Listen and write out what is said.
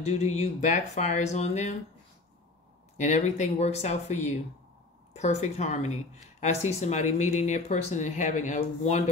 Do to you backfires on them, and everything works out for you. Perfect harmony. I see somebody meeting their person and having a wonderful